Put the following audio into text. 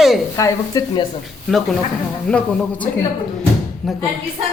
काय बघ चटणी असं. नको नको नको नको चटणी नको.